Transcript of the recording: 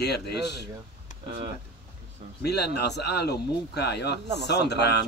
Kérdés. Ez igen. Mi lenne az álom munkája Nem a Szandrának?